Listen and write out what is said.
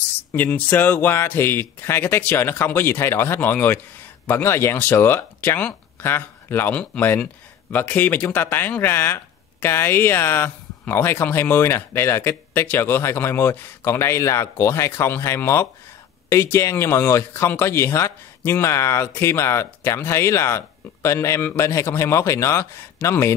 Nhìn sơ qua thì hai cái texture nó không có gì thay đổi hết mọi người, vẫn là dạng sữa trắng ha, lỏng mịn. Và khi mà chúng ta tán ra cái mẫu 2020 nè, đây là cái texture của 2020, còn đây là của 2021, y chang nha mọi người, không có gì hết. Nhưng mà khi mà cảm thấy là bên em bên 2021 thì nó mịn.